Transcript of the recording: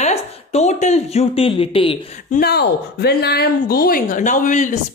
As total utility. Now when I am going, now we will